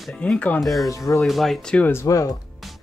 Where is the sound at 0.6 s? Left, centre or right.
Centre.